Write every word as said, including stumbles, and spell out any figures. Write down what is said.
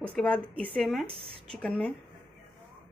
उसके बाद इसे मैं चिकन में।